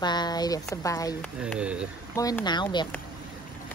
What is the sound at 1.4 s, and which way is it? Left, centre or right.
Speech, centre.